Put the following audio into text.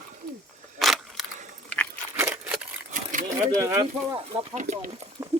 เดินครับเดินครับ เพราะว่าเราพักก่อน